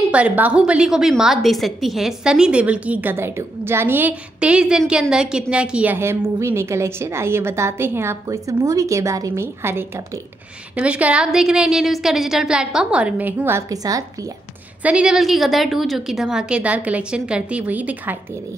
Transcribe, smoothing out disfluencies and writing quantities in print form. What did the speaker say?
पर बाहुबली को भी मात दे सकती है सनी देओल की गदर 2। जानिए 23 दिन के अंदर कितना किया है मूवी ने कलेक्शन। आइए बताते हैं आपको इस मूवी के बारे में हर एक अपडेट। नमस्कार, आप देख रहे हैं इंडिया न्यूज़ का डिजिटल प्लेटफॉर्म और मैं हूं आपके साथ प्रिया। सनी देओल की गदर 2 जो कि धमाकेदार कलेक्शन करती हुई दिखाई दे रही।